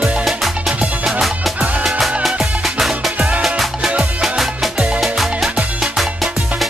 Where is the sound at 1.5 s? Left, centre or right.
Right.